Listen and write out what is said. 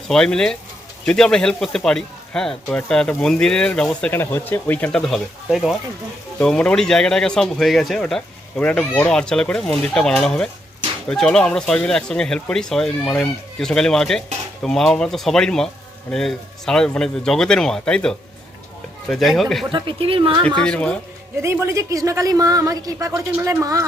সবাই মিলে যদি আমরা হেল্প করতে পারি, হ্যাঁ, তো একটা একটা মন্দিরের ব্যবস্থা এখানে হচ্ছে, ওইখানটাতে হবে, তাই তোমার তো মোটামুটি জায়গাটাকে সব হয়ে গেছে ওটা। এবার একটা বড় আটচালা করে মন্দিরটা বানানো হবে। তো চলো আমরা সবাই মিলে একসঙ্গে হেল্প করি সবাই, মানে কৃষ্ণকালী মাকে। তো মা আমার তো সবারই মা, মানে সারা মানে জগতের মা, তাই তো? তো যাই হোক, গোটা পৃথিবীর মা। পৃথিবীর মা। যদি বলি যে কৃষ্ণকালী মা আমাকে কৃপা করেছেন বলে মা।